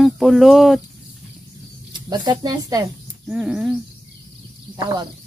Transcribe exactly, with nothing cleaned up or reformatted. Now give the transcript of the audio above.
Pulot. Bagkat na, Esther. Mm-mm. Ang tawag.